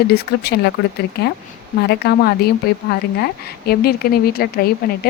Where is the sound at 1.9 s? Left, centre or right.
Left.